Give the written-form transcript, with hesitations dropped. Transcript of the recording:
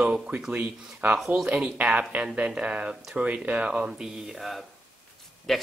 Quickly hold any app and then throw it on the